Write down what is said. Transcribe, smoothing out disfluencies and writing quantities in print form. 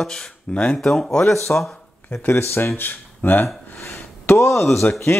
Né? Então, olha só que interessante, né? Todos aqui.